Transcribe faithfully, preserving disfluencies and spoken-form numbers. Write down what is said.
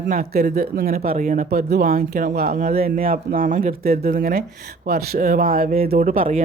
ആക്കരുത് എന്നിങ്ങനെ പറയുകയാണ്. അപ്പോൾ ഇത് വാങ്ങിക്കണം, വാങ്ങാതെ എന്നെ നാണം കെടുത്തരുത് എന്നിങ്ങനെ വർഷ വേദോട് പറയുകയാണ്.